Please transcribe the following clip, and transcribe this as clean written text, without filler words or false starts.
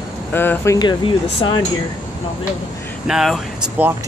If we can get a view of the sign here, I'll be able to... No, it's blocked.